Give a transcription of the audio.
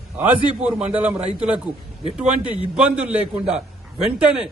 హాజీపూర్ మండలం రైతులకు ఎటువంటి ఇబ్బందులు లేకుండా వెంటనే.